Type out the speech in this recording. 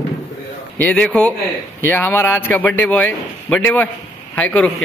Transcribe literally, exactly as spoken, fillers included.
ये देखो, ये हमारा आज का birthday boy. Birthday boy, हाय करो.